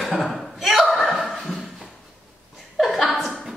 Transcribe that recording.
Eeuw.